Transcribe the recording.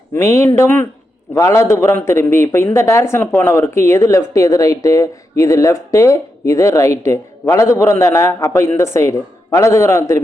மீண்டும் வலதுபுறம் திரும்பி. இப்போ இந்த டைரக்ஷனில் போனவருக்கு எது லெஃப்ட்டு எது ரைட்டு? இது லெஃப்ட்டு, இது ரைட்டு. வலதுபுறம் தானே, அப்போ இந்த சைடு வலதுபுறம் திரும்பி.